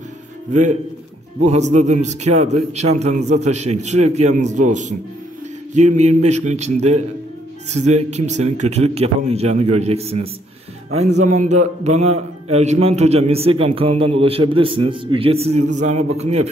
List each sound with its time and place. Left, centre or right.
0.5 s a man's voice: right